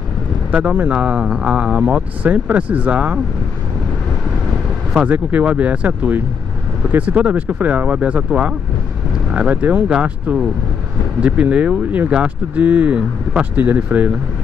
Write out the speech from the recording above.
Até dominar a moto sem precisar fazer com que o ABS atue. Porque se toda vez que eu frear o ABS atuar, aí vai ter um gasto de pneu e um gasto de pastilha de freio, né?